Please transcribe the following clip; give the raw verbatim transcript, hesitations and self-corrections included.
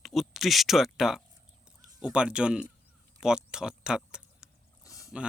উৎকৃষ্ট একটা উপার্জন পথ, অর্থাৎ।